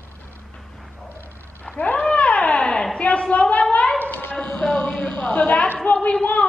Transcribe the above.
Good. See how slow that was? That was so beautiful. So that's what we want.